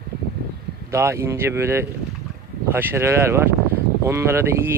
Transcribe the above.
Daha ince böyle haşereler var. Onlara da iyi.